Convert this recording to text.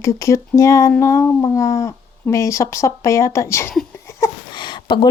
Cute niya, no? Mga may sapsap pa yata dyan. Pag